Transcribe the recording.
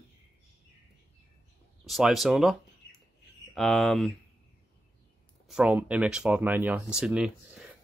Slave cylinder from MX-5 Mania in Sydney.